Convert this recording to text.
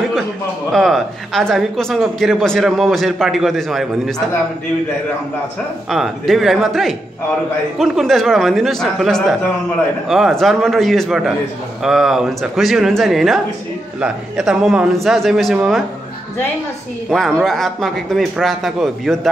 आज हामी कोसँग के अरे बसेर मोमो सेल पार्टी गर्दैछौँ अरे भनिदिनुहोस् त। आज हामी डेभिड भाइहरू आउनु भएको छ। डेभिड भाइ मात्रै? अरू भाइ कुन कुन देशबाट भनिदिनुहोस् न खुलस्त। जर्मनबाट होइन? जर्मन र युएसबाट। हुन्छ, खुसी हुनुहुन्छ नि होइन? ल, यता मोमा हुनुहुन्छ। जय मसीह मोमा। जय मसीह। उहाँ हाम्रो आत्माको एकदमै प्रार्थनाको योद्धा।